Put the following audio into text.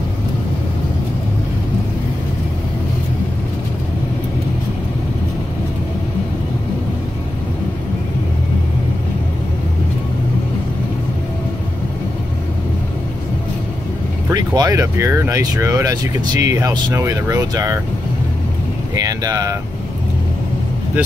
Pretty quiet up here, nice road. As you can see how snowy the roads are. And this